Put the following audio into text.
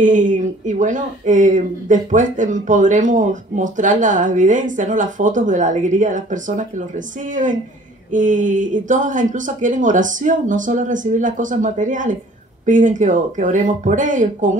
Y bueno, después podremos mostrar la evidencia, ¿no? Las fotos de la alegría de las personas que los reciben. Y todos incluso quieren oración, no solo recibir las cosas materiales, piden que oremos por ellos. Con